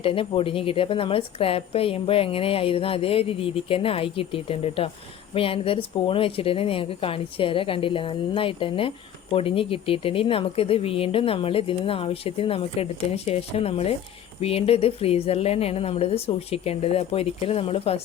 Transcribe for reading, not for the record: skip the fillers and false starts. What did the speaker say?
തന്നെ പൊടിഞ്ഞ് കിട്ടി. അപ്പോൾ നമ്മൾ സ്ക്രാപ്പ് ചെയ്യുമ്പോൾ എങ്ങനെയായിരുന്നു അതേ ഒരു രീതിക്ക് തന്നെ ആയി കിട്ടിയിട്ടുണ്ട് കേട്ടോ. അപ്പോൾ ഞാനിതൊരു സ്പൂൺ വെച്ചിട്ട് തന്നെ നിങ്ങൾക്ക് കാണിച്ചു തരാം. കണ്ടില്ല, നന്നായിട്ട് തന്നെ പൊടിഞ്ഞ് കിട്ടിയിട്ടുണ്ട്. ഇനി നമുക്കിത് വീണ്ടും നമ്മൾ ഇതിൽ നിന്ന് ആവശ്യത്തിന് നമുക്ക് എടുത്തതിന് ശേഷം നമ്മൾ വീണ്ടും ഇത് ഫ്രീസറിൽ തന്നെയാണ് നമ്മളിത് സൂക്ഷിക്കേണ്ടത്. അപ്പോൾ ഒരിക്കലും നമ്മൾ ഫസ്റ്റ്